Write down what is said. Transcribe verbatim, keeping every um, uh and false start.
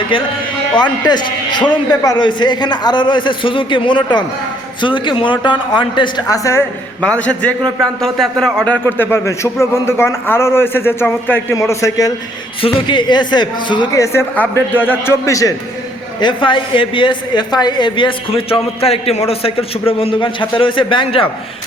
Cycle on test showroom paper রয়েছে। এখানে আরও রয়েছে Suzuki monotone, Suzuki monotone on test আছে। বাংলাদেশের যে কোনো প্রান্ত হতে আপনারা অর্ডার করতে পারবেন। সুপ্রিয় বন্ধুগণ, আরও রয়েছে যে চমৎকার একটি motorcycle Suzuki S F, Suzuki S F update দু হাজার চব্বিশের, FI ABS, FI ABS, খুবই চমৎকার একটি মোটরসাইকেল। সুপ্রিয় বন্ধুগণ, সাথে রয়েছে ব্যাংক ড্রাফট।